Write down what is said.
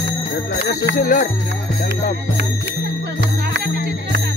ए Sushil.